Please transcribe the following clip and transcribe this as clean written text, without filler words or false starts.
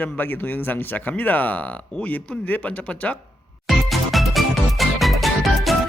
점박이 동영상 시작합니다. 오, 예쁜데 반짝반짝.